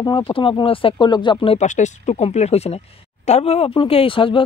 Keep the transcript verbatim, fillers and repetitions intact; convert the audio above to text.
আপোনালোকে প্ৰথম আপোনালোকে চেক কৰি লওক যে আপোনাৰ এই পাঁচটা ষ্টেপটো কমপ্লিট হৈছে নাই। তাৰ বাবে আপোনালোকে এই চাৰ্চ বাৰ।